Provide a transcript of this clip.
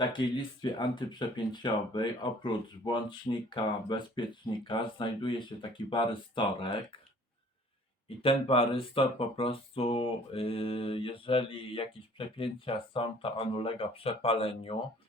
Takiej listwie antyprzepięciowej oprócz włącznika, bezpiecznika znajduje się taki warystorek. I ten warystor po prostu, jeżeli jakieś przepięcia są, to on ulega przepaleniu.